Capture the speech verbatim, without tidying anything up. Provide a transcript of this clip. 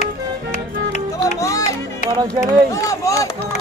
Come on, Mike! Well done, Jenny. Come on, Mike!